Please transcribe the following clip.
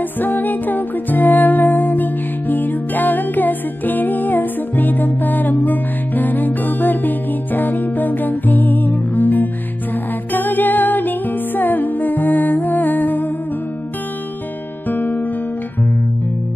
Sulit untuk ku jalani hidup dalam kesendirian sepi tanpa. Kadang ku berpikir cari penggantimu saat kau jauh di sana.